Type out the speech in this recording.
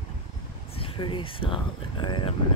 It's pretty solid. All right, I'm gonna